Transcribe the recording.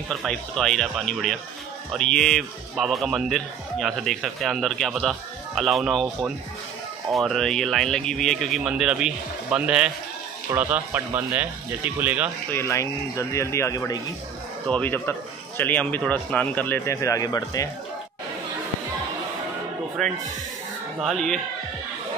पर पाइप से तो आ ही रहा है पानी बढ़िया। और ये बाबा का मंदिर यहाँ से देख सकते हैं, अंदर क्या पता अलाउ ना हो फ़ोन। और ये लाइन लगी हुई है क्योंकि मंदिर अभी बंद है, थोड़ा सा पट बंद है, जैसे ही खुलेगा तो ये लाइन जल्दी जल्दी आगे बढ़ेगी। तो अभी जब तक चलिए हम भी थोड़ा स्नान कर लेते हैं, फिर आगे बढ़ते हैं। तो फ्रेंड्स नहा लिए।